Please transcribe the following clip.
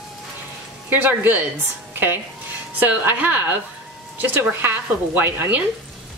Here's our goods, okay? So I have just over half of a white onion.